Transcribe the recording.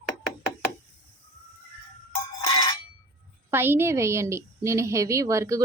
పైనే వేయండి. నేను హెవీ వర్క్.